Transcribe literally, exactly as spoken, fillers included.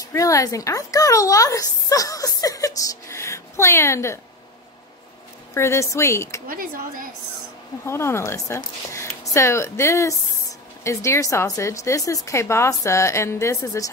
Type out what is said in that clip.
Realizing I've got a lot of sausage planned for this week. What is all this? Well, hold on, Alyssa. So this is deer sausage, this is kielbasa, and this is